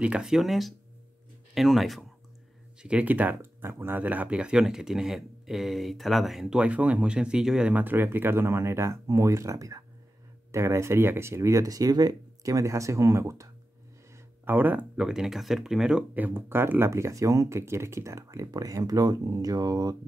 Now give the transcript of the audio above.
Aplicaciones en un iPhone. Si quieres quitar algunas de las aplicaciones que tienes instaladas en tu iPhone, es muy sencillo y además te lo voy a explicar de una manera muy rápida. Te agradecería que si el vídeo te sirve, que me dejases un me gusta. Ahora lo que tienes que hacer primero es buscar la aplicación que quieres quitar, ¿vale? Por ejemplo, yo